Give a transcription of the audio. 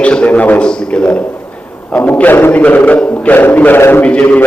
ಅಧ್ಯಕ್ಷತೆಯನ್ನು ವಹಿಸಲಿಕ್ಕಿದ್ದಾರೆ. ಮುಖ್ಯ ಅತಿಥಿಗಳಾಗಿ ಬಿಜೆಪಿಯ.